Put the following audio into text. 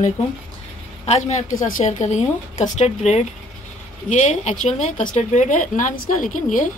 वालेकुम। आज मैं आपके साथ शेयर कर रही हूँ कस्टर्ड ब्रेड। ये एक्चुअल में कस्टर्ड ब्रेड है नाम इसका, लेकिन ये